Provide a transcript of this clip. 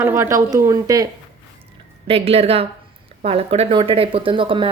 అలవాటు అవుతూ ఉంటే రెగ్యులర్గా వాళ్ళకు కూడా నోటెడ్ అయిపోతుంది. ఒక.